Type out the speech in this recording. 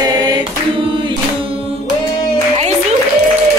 To you.